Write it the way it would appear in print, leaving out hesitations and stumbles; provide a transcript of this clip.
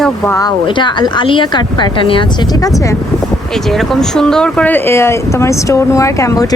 Wow, এটা আলিয়া কাট প্যাটার্নে আছে, ঠিক আছে? এই যে এরকম সুন্দর করে তোমার stone work embroidery.